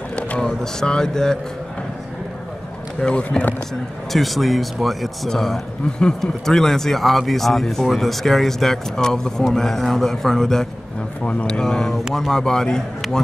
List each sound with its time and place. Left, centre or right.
0.1 s a sound: centre
0.5 s speech: centre
3.0 s speech: centre
4.1 s a man's voice: centre